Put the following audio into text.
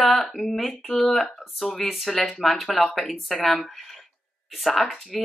Mittel, so wie es vielleicht manchmal auch bei Instagram gesagt wird.